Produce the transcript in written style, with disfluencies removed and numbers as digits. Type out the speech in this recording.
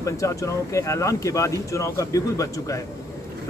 पंचायत चुनाव के ऐलान के बाद ही चुनाव का बिगुल बज चुका है।